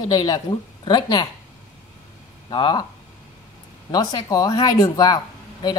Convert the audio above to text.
Đây là cái nút rec này. Đó. Nó sẽ có hai đường vào. Đây.